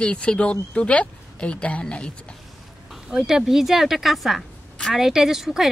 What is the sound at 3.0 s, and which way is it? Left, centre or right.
Speech, centre.